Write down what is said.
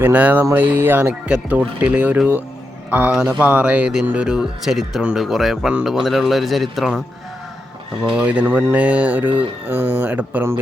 പിന്നെ നമ്മൾ ഈ ആനക്കത്തോട്ടിൽ ഒരു ആന പാറ ഇതിന്റെ ഒരു ചരിത്രമുണ്ട്. കുറേ പണ്ട് മുതലുള്ള ഒരു ചരിത്രമാണ്. അപ്പോൾ ഇതിന് മുന്നേ ഒരു എടപ്പറമ്പിൽ.